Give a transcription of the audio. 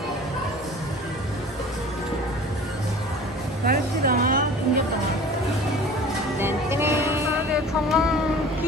날씨가 붕괴다. ཚོང་ཁང་།